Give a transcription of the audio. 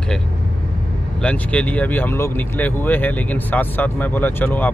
है। लंच के लिए अभी हम लोग निकले हुए हैं, लेकिन साथ साथ मैं बोला चलो।